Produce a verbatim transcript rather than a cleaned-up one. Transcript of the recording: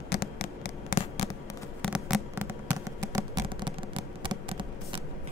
(no speech)